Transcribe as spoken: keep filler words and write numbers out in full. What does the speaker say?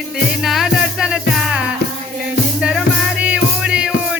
તેના દર્શન થાય. નીંદર મારી ઉડી.